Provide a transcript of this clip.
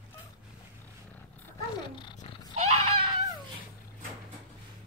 Makanan.